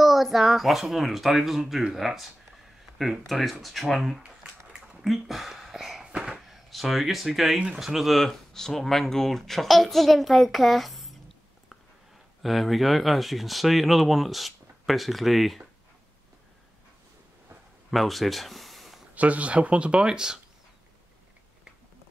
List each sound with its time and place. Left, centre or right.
0.0 s speech: centre
4.2 s a sound: right
5.0 s a sound: centre
6.5 s speech: centre
7.5 s speech: right
7.8 s speech: centre
8.2 s speech: centre
12.4 s speech: centre
17.9 s a sound: centre
19.1 s speech: right